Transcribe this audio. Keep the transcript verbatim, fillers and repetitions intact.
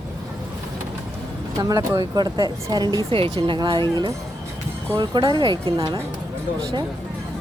നമ്മളെ കോഴിക്കോടത്തെ ചരണ്ടീസ് കഴിച്ചിട്ടുണ്ടെങ്കിൽ ആരെങ്കിലും? കോഴിക്കോടുകാർ കഴിക്കുന്നതാണ്, പക്ഷേ.